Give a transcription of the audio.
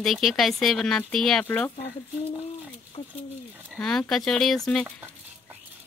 देखिए कैसे बनाती है आप लोग। हाँ, कचौड़ी उसमें।